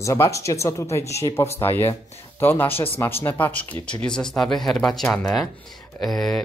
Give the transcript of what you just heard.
Zobaczcie, co tutaj dzisiaj powstaje. To nasze smaczne paczki, czyli zestawy herbaciane.